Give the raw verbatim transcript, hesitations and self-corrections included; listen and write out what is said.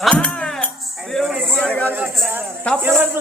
దేవుడు తప్ప.